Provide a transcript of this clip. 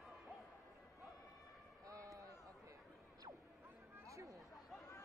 Okay. Sure.